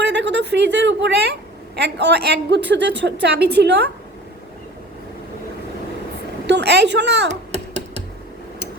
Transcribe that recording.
দেখো তো ফ্রিজের উপরে একগুচ্ছ যে চাবি ছিল। এই শোনো।